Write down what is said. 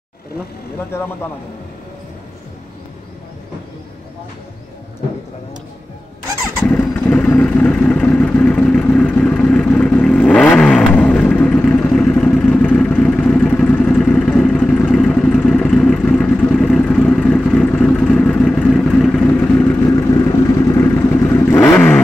Tara na. Tira, tira man tanang.